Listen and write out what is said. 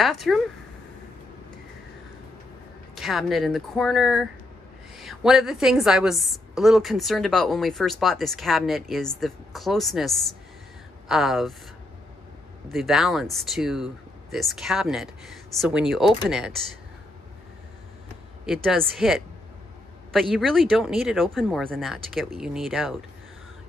Bathroom, cabinet in the corner. One of the things I was a little concerned about when we first bought this cabinet is the closeness of the valance to this cabinet. So when you open it, it does hit, but you really don't need it open more than that to get what you need out.